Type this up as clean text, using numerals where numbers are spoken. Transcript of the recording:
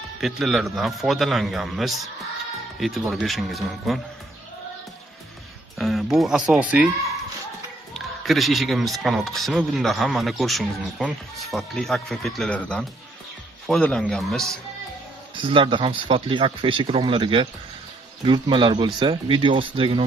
Petlalardan foydalanganmiz. E'tibor berishingiz mumkin. Bu asosiy kirish eshigimiz qanot qismi. Bunda ham mana ko'rishingiz mumkin, sifatli akfa petlalaridan foydalanganmiz. Sizlarda ham sifatli akfa eshik romlariga buyurtmalar bo'lsa, video ostidagi.